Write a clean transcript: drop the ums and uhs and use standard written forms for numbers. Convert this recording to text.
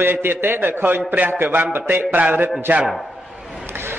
អីទៀតទេ ដោយឃើញព្រះកវម្បតិប្រើរិទ្ធអញ្ចឹង។